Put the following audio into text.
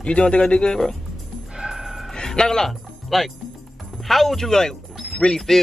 You don't think I did good, bro? Not gonna lie, like, how would you like really feel?